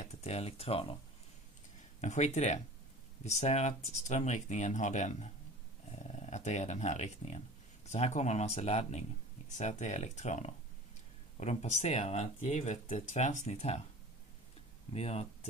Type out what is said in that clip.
Att det är elektroner. Men skit i det. Vi säger att strömriktningen har den, att det är den här riktningen. Så här kommer en massa laddning. Vi säger att det är elektroner. Och de passerar ett givet tvärsnitt här. Vi gör ett